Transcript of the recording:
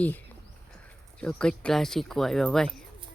જો કેટલા ચીકુ આવ્યા ભાઈ.